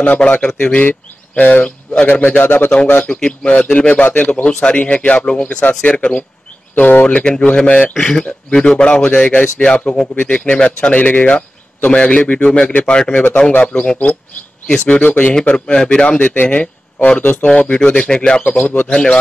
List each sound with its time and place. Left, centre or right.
0.0 s speech: left
3.0 s a man's voice: centre
6.7 s speech: left
7.1 s speech: centre
8.0 s speech: centre
15.5 s a man's voice: centre
16.2 s a man's voice: left